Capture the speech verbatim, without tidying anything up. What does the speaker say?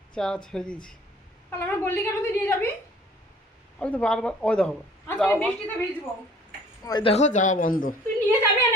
চারা ছেড়ে দিয়েছি। তাহলে আমার বললি কেন তুই নিয়ে যাবি? আমি তো বারবার, ওই দেখো। আজকে বৃষ্টিতে ভিজবো। ওই দেখো, যাওয়া বন্ধ। তুই নিয়ে যাবি।